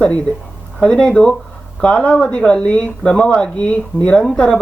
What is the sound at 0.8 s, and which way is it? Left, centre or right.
Speech, centre.